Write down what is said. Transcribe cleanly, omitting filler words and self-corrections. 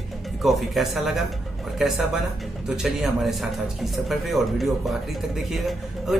कि कॉफ़ी कैसा लगा और कैसा बना। तो चलिए हमारे साथ आज की सफ़र पे और वीडियो को आखिरी तक देखिएगा। अगर